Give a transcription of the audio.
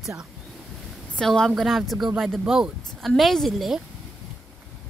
So I'm gonna have to go by the boat. Amazingly,